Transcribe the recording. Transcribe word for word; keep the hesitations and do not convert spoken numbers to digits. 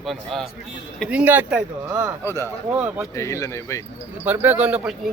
Ring ಆಗ್ತಾ ಇದ್ದು. ಹೌದಾ? ಹ್ಞೂ, ಫಸ್ಟ್. ಇಲ್ಲ ಬೈ. ಇಲ್ಲಿ ಬರ್ಬೇಕು ಅನ್ನೋ ಫಸ್ಟ್.